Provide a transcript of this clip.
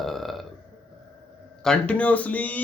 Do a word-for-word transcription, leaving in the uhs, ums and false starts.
Continuously.